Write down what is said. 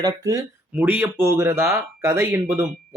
கிழக்கு முடிய போகிறதா கதை என்பதும்.